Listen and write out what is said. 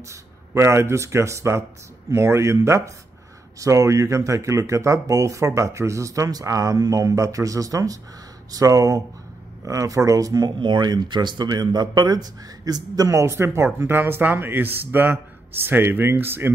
Where I discuss that more in depth. So you can take a look at that, both for battery systems and non-battery systems. So for those more interested in that. But it's the most important to understand is the savings in.